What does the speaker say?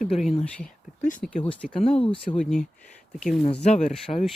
Дорогі наші підписники, гості каналу. Сьогодні такий у нас завершаючий.